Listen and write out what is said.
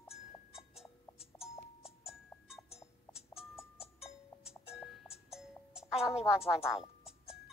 I only want one bite.